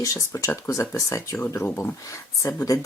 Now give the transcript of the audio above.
Спочатку записати його дробом. Це буде